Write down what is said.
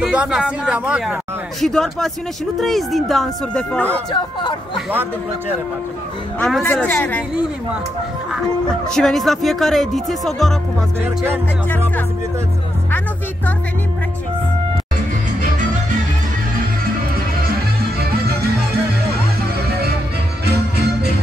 Doamna Silvia Macrea. Și doar pasiune și nu trăiți din dansuri, de fapt. Nicio formă. Doar din plăcere facem. Am înțeles. Și din inimă. Și veniți la fiecare ediție sau doar acum ați venit? Încercăm, măsura posibilităților. Anul viitor venim precis.